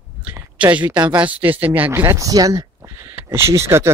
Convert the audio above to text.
Cześć, witam Was, to jestem ja, Gracjan. Ślisko.